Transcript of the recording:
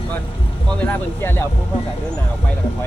ก่อนพอเวลาเพิ่นเคลียร์แล้วปุ๊บเขาก็เดินหน้าออกไปแล้วก็ถอย